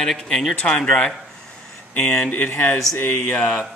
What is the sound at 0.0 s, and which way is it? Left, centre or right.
Speech, centre.